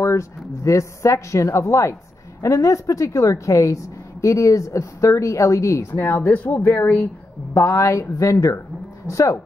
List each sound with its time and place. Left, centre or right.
0.0 s a woman's voice: left
5.9 s speech: left
7.5 s a woman's voice: left